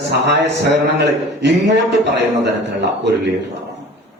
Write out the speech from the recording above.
സഹായ സഹകരണങ്ങൾ ഇങ്ങോട്ട് പറയുന്ന തരത്തിലുള്ള ഒരു ലീഡറാവണം.